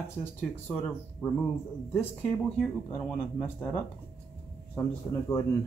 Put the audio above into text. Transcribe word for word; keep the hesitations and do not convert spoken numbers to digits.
Access to sort of remove this cable here. Oops, I don't wanna mess that up. So I'm just gonna go ahead and